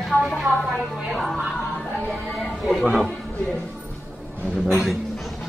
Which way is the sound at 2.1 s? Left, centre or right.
Centre.